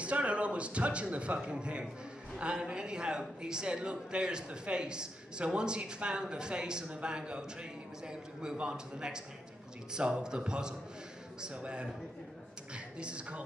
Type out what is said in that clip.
Started almost touching the fucking thing. And anyhow, he said, look, there's the face. So once he'd found the face in the Van Gogh tree, he was able to move on to the next painting because he'd solved the puzzle. So this is called